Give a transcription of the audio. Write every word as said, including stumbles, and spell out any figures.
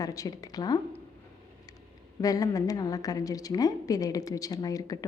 கரைச்சி எடுத்துக்கலாம். வெல்லம் வந்து நல்லா கரைஞ்சிருச்சுங்க. இப்போ இதை எடுத்து வச்சிடலாம், இருக்கட்டும்.